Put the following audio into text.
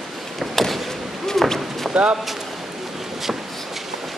Stop.